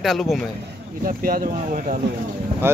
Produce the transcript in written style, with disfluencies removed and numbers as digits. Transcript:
ଏଟା ଆଲୁ ବମ୍ ହେ। ଇଟା ପିଆଜ ବମ୍, ହେଟା ଆଲୁ ବମ୍ ହେ।